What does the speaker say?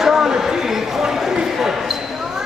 On the team, 23 points.